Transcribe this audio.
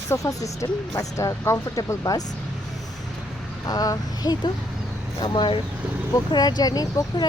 Sofa system, বাসটা comfortable বাস। এই তো আমার পোখরা জার্নি। পোখরা।